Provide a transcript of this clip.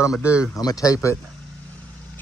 What I'm gonna do, I'm gonna tape it.